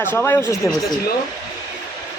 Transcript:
সবাই অসুস্থ হয়ে পড়ছি। ছিল।